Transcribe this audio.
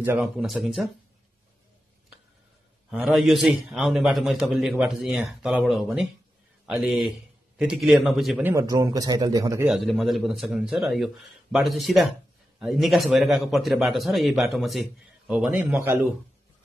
जग्गामा पुग्न सकिन्छ। र यो चाहिँ आउने बाटो मैले तपाईँले लिएको बाटो चाहिँ यहाँ तलबाट हो भने अहिले त्यति क्लियर नबुझे पनि म ड्रोनको सहायताले देखाउँदाखेरि हजुरले मजाले बुझ्न सक्नुहुन्छ। र यो बाटो चाहिँ सिधा निकास भएर गएको परतिर बाटो छ र यही बाटोमा चाहिँ हो भने मकालु।